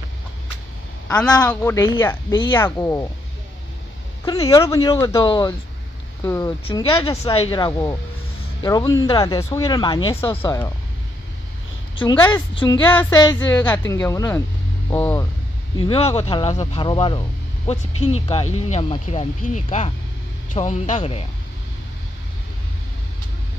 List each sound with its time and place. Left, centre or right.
1.4 s speech: centre
4.2 s speech: centre
11.9 s a sound: left
12.5 s speech: left
16.1 s speech: left
17.9 s speech: left
18.2 s speech: left